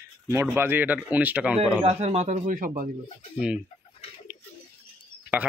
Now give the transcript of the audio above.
মোট বাজি এটার 19টা কাউন্ট করা হলো। গাছের মাথার উপরই সব বাজি করছে। হুম। পাখা।